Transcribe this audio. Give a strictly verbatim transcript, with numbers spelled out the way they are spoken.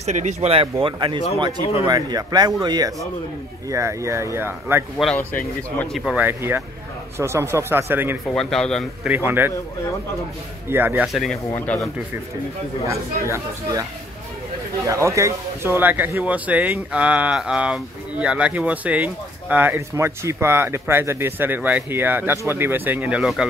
Yesterday, this is what I bought, and it's much cheaper right here. Plywood, oh, yes. Yeah, yeah, yeah. Like what I was saying, it's much cheaper right here. So some shops are selling it for one thousand three hundred. Yeah, they are selling it for one thousand two hundred fifty. Yeah, yeah, yeah. Yeah, okay. So like he was saying, uh, um, yeah, like he was saying, uh, it's much cheaper, the price that they sell it right here. That's what they were saying in the local.